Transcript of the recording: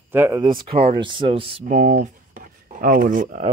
This card is so small. I